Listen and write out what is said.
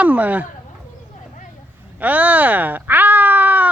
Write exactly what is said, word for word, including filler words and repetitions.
เอออ้าว